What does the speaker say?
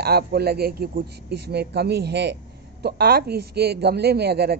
आपको लगे कि कुछ इसमें कमी है तो आप इसके गमले में अगर।